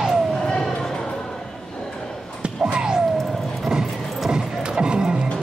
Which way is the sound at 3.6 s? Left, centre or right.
Centre.